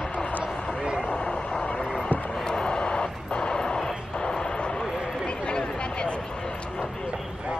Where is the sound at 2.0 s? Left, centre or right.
Left.